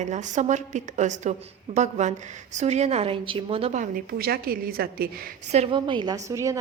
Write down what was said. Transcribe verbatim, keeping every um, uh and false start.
समर्पित असतो. भगवान सूर्यनारायणची मनोभावने पूजा केली जाते. सर्व महिला सूर्य.